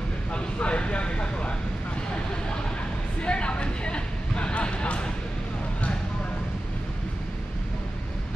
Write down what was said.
他不是人家没看出来。鞋打半天。